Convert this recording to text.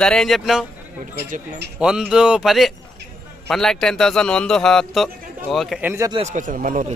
ధర ఏం చెప్పినావు? 110 చెప్పినాం. 110, 1,10,000, 110. ఓకే, ఎన్ని జతలు వేసుకోవచ్చు మన ఊరు?